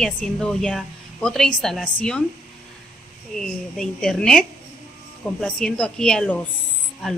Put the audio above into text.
Haciendo ya otra instalación de internet, complaciendo aquí a los